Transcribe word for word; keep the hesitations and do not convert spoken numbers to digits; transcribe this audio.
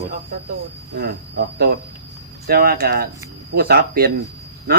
ออกตะตูด เออออกโตด แต่ว่าก็ผู้สับเปลี่ยนเนาะ